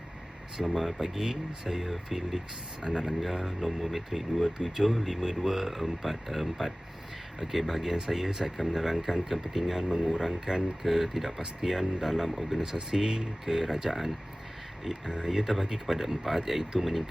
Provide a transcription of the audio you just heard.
Selamat pagi, saya Felix Anak Langga, nombor matrik 275244. Okey, bahagian saya akan menerangkan kepentingan mengurangkan ketidakpastian dalam organisasi kerajaan. Ia terbagi kepada empat, iaitu meningkatkan